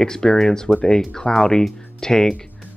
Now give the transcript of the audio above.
experience with a cloudy tank.